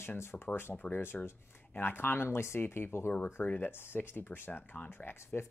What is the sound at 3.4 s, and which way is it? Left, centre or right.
Speech, left.